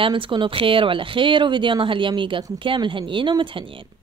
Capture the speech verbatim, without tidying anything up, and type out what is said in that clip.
كامل تكونوا بخير وعلى خير، وفيديونا هاليوم يلقاكم كامل هنيين ومتهنيين.